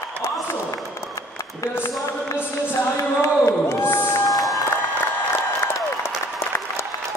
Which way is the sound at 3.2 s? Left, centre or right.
Left.